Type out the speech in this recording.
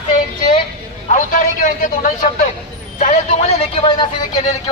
यांचे अवतारे किंवा यांचे तोंडाचे शब्द आहेत. चालेल तुम्हाला लेखी बळण असेल केलेले.